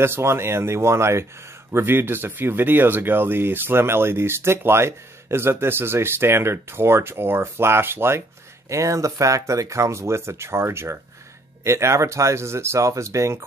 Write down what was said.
This one and the one I reviewed just a few videos ago, the SlimLED stick light, is that this is a standard torch or flashlight, and the fact that it comes with a charger. It advertises itself as being